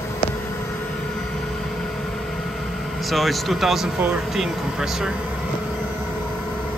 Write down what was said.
So it's 2014 compressor.